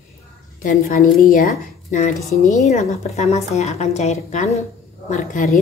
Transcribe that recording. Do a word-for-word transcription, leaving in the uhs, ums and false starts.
dan vanili ya. Nah, di sini langkah pertama saya akan cairkan margarin.